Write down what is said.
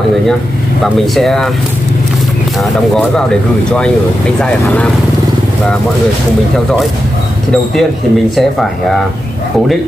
Mọi người nhá. Và mình sẽ đóng gói vào để gửi cho anh Giai ở Hà Nam, và mọi người cùng mình theo dõi. Thì đầu tiên thì mình sẽ phải cố định.